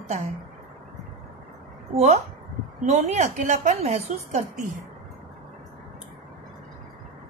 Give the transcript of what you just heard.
है। वो नोनी अकेलापन महसूस करती है।